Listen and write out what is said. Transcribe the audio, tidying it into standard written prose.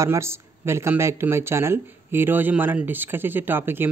Farmers, welcome back to my channel. ఈరోజు మనం discuss చేసే టాపిక్.